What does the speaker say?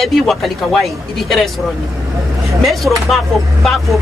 I b'i wakali ka wa ye, i di hɛrɛ sɔrɔ ɲɛ. Mais sɔrɔ n b'a fɔ.